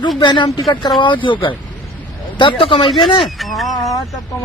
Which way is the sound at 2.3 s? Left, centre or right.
Left.